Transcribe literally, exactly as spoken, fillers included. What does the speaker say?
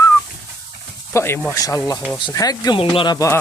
Vay maşallah olsun. Haqqı bunlara bax.